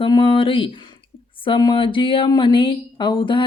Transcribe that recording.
समजिया म्हणे अवधारी.